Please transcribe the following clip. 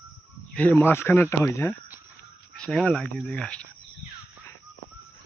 এই মাঝখানে একটা হয়েছে, হ্যাঁ, সেখানে লাগছে এই গাছটা।